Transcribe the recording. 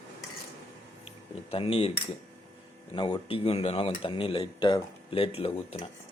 கொஞ்சம் தண்ணி இருக்குது, ஏன்னா ஒட்டிக்குன்றனால கொஞ்சம் தண்ணி லைட்டாக பிளேட்டில் ஊற்றினேன்.